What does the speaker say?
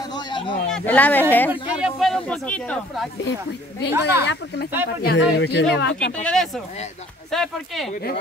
Es la vejez. Porque yo puedo un poquito. Vengo de allá porque me están pateando. Aquí me va un poquito yo de eso. ¿Sabe por qué?